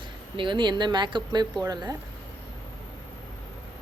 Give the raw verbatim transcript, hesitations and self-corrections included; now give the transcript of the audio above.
இன்றைக்கி வந்து எந்த மேக்கப்புமே போடலை.